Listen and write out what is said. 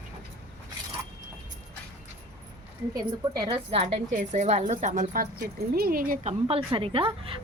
ఇంకెందుకు terrace garden చేసే వాళ్ళు తమలపాకు చెట్టుని కంపల్సరిగా.